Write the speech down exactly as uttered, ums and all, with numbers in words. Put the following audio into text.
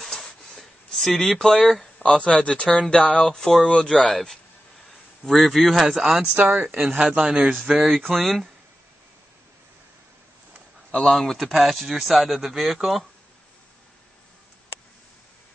C D player, also has a turn dial, four-wheel drive. Rear view has OnStar and headliner is very clean, along with the passenger side of the vehicle.